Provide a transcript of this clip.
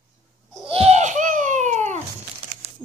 Yeah!